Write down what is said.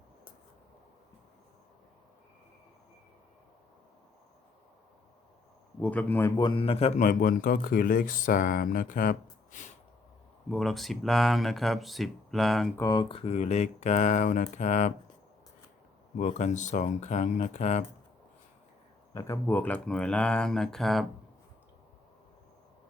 บวกหลักหน่วยบนนะครับ หน่วยบนก็คือเลข3นะครับ บวกหลัก10ล่างนะครับ10ล่างก็คือเลข9นะครับ บวกกัน2ครั้งนะครับ แล้วก็บวกหลักหน่วยล่างนะครับ